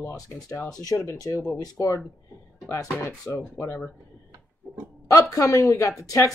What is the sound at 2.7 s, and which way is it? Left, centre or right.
Speech, left.